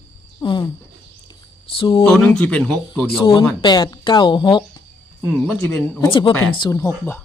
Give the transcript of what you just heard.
อืม ศู ตัวหนึงที่เป็นหกตัวเดียว ศูนย์ ของมัน 896 มันจะเป็น มันจะบ่เป็น06บ่